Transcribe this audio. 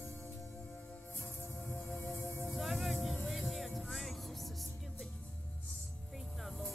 Sorry for just wasting your time. It's just a stupid freestyle.